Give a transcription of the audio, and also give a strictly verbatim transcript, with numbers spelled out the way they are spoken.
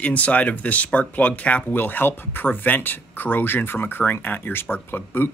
Inside of this spark plug cap will help prevent corrosion from occurring at your spark plug boot.